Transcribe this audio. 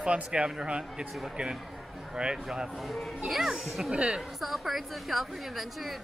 Fun scavenger hunt, gets you looking, right? Y'all have fun? Yeah. Saw parts of California Adventure.